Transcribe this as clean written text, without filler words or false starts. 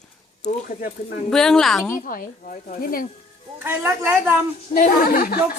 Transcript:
ตู้ขยับขึ้นมา เบื้องหลัง ถอยนิดนึง ใครรักแร้ดำยก